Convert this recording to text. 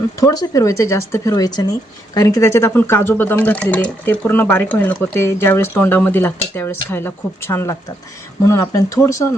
थोडंसं फिरवायचं, जास्त फिरवायचं नाही, कारण की त्याच्यात आपण काजू बदाम घातलेले, ते पूर्ण बारीक व्हायला नको. ते ज्यावेळेस तोंडामध्ये लागतात त्यावेळेस खायला खूप छान लागतात. म्हणून आपण थोडंसं.